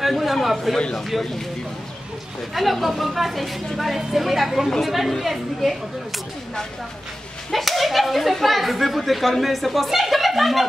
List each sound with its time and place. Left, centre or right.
0.0 s a man's voice: centre
0.7 s speech: left
2.5 s speech: centre
7.5 s speech: centre